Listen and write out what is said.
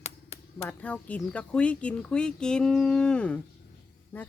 บัดเฮากินก็คุยกินคุยกิน นะ